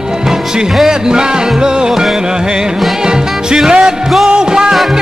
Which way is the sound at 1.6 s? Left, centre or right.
Centre.